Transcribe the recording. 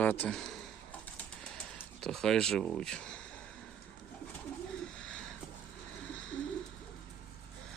То хай живуть.